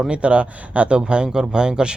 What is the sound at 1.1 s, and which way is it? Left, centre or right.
Speech, right.